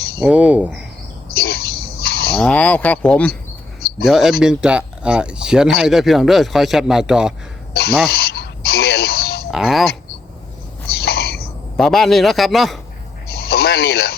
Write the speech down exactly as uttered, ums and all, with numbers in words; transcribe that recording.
โอ้ เอาครับผม เดี๋ยวแอดมินจะอ่าเขียนให้ได้เพียงเด้อคอยแคปหน้าจอเนาะ แม่น เอาประมาณนี้เนาะครับเนาะ ประมาณนี้แหละ